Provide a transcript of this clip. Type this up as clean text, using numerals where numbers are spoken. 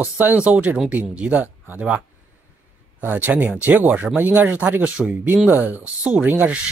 3艘这种顶级的啊，对吧？潜艇，结果什么？应该是他这个水兵的素质应该是。